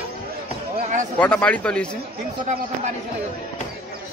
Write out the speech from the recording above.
কটা বাড়ি তলিয়েছে? 300টা মতন বাড়ি চলে গেছে।